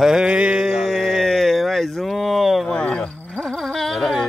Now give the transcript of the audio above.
Aê, mais uma. Aí, ó. Era.